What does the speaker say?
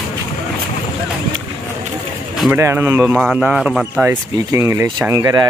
ഇവിടെയാണ് നമ്മൾ മാന്നാർ മത്തായി സ്പീക്കിങ്ങിൽ ശങ്കര.